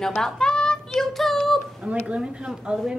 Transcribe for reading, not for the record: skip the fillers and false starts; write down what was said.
Know about that, YouTube? I'm like, let me put them all the way.